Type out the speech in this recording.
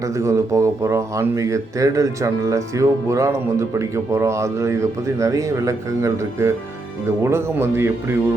இடத்துக்கு வந்து போக போகிறோம். ஆன்மீக தேடல் சேனலில் சிவபுராணம் வந்து படிக்க போகிறோம். அதில் இதை பற்றி நிறைய விளக்கங்கள் இருக்குது. இந்த உலகம் வந்து எப்படி